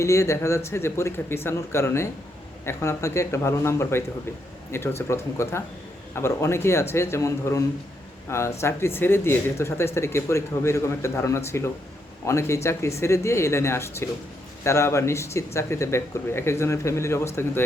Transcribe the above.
মিলিয়ে দেখা যাচ্ছে যে পরীক্ষা পিছানোর কারণে এখন আপনাকে একটা ভালো নাম্বার পাইতে হবে, এটা হচ্ছে প্রথম কথা। আবার অনেকেই আছে, যেমন ধরুন চাকরি ছেড়ে দিয়ে, যেহেতু 27 তারিখে পরীক্ষা হবে এরকম একটা ধারণা ছিল, অনেকেই চাকরি ছেড়ে দিয়ে এই লাইনে আসছিল, তারা আবার নিশ্চিত চাকরিতে ব্যাক করবে। এক একজনের ফ্যামিলির অবস্থা কিন্তু।